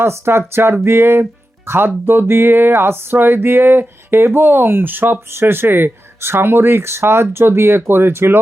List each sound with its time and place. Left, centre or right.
0.0 s speech: right
2.0 s music: right